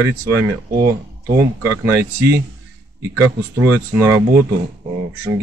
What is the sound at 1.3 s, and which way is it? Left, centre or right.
Speech, centre.